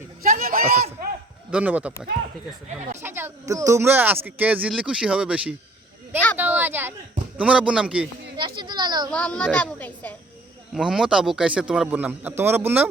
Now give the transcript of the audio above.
আচ্ছা আচ্ছা, ধন্যবাদ আপনাকে। ঠিক আছে, ধন্যবাদ। তো তোমরা আজকে কে জিতলে খুশি হবে বেশি? তোমার আব্বুর নাম কি? রাশিদুল আলম। মোহাম্মদ আবু কাইসার। মোহাম্মদ আবু কাইসের তোমার আব্বুর নাম। আর তোমার আব্বুর নাম?